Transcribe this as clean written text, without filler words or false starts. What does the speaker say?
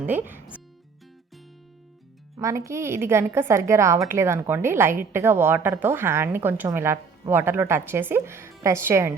మనకి ఇది కనుక సరిగ్గా రావట్లేదు అనుకోండి, లైట్గా వాటర్తో హ్యాండ్ని కొంచెం ఇలా వాటర్లో టచ్ చేసి ప్రెస్ చేయండి.